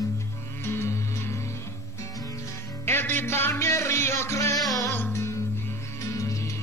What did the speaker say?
E di Palmieri io creo.